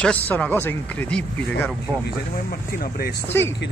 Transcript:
Successa una cosa incredibile, caro Bomber. Siamo in mattina presto. Sì.